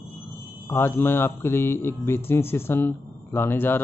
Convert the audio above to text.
आज मैं आपके लिए एक बेहतरीन सेशन लाने जा रहा।